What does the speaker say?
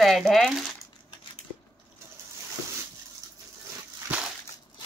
Red है।